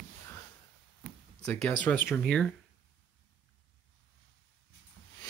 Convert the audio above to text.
It's a guest restroom here.